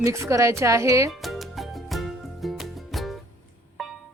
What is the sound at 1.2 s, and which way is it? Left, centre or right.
Music, centre.